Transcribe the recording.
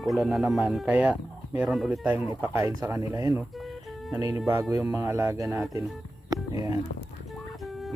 Ulan na naman, kaya meron ulit tayong ipakain sa kanila. Ayan, oh. Naninibago yung mga alaga natin. Ayan.